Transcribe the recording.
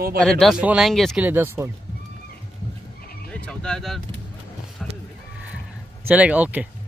अरे 10 फोन आएंगे इसके लिए, 10 फोन। नहीं, 14,000 चलेगा, ओके।